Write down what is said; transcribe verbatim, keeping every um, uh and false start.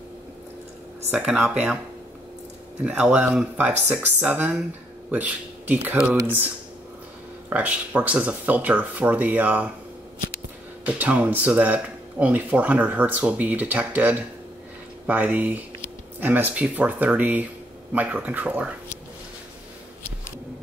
Second op amp, an L M five six seven, which decodes, or actually works as a filter for the, uh, the tone so that only four hundred hertz will be detected by the M S P four thirty microcontroller.